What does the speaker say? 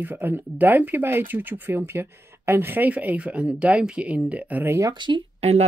Even een duimpje bij het YouTube filmpje en geef even een duimpje in de reactie. En laat